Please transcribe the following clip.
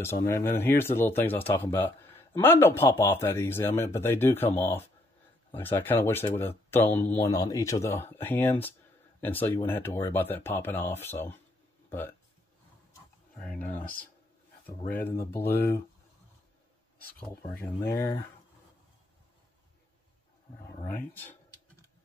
This on there. And then here's the little things I was talking about. And mine don't pop off that easy. I mean, but they do come off. Like I said, I kind of wish they would have thrown one on each of the hands, and so you wouldn't have to worry about that popping off. So, but very nice. Got the red and the blue sculpt work in there. All right.